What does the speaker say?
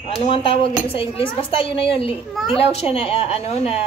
Ano ang tawag dito sa English? Basta yun na yun. Dilaw siya na ano na.